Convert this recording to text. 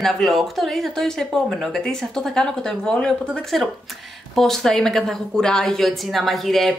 Ένα vlog, τώρα ή σε αυτό ή σε επόμενο, γιατί σε αυτό θα κάνω και το εμβόλιο, οπότε δεν ξέρω πώς θα είμαι και θα έχω κουράγιο έτσι να μαγειρέψω.